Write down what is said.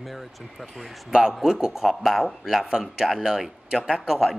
Vào cuối cuộc họp báo là phần trả lời cho các câu hỏi.